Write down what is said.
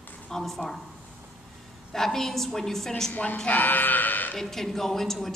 on the farm. That means when you finish one calf, it can go into a